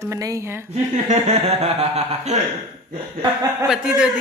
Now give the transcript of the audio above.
में नहीं है। पति देव।